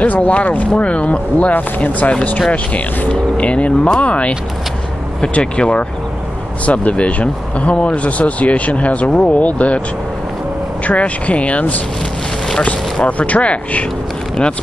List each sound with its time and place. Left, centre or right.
0.0 s speech: left
1.5 s speech: left
5.4 s speech: left
6.6 s speech: left
10.8 s speech: left
13.0 s speech: left